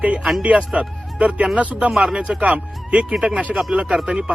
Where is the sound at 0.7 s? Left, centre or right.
Right.